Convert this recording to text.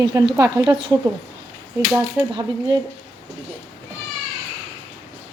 কিন্তু কাঁঠালটা ছোট, এই গাছের ভাবিদের।